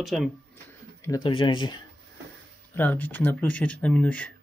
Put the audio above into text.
Zobaczymy, ile to wziąć. Sprawdzić, czy na plusie, czy na minusie.